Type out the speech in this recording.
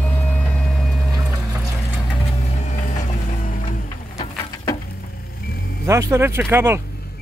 Zašto reče kabel?